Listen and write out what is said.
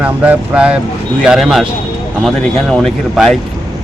আমরা প্রায় 2-2.5 মাস আমাদের এখানে অনেকের বাইক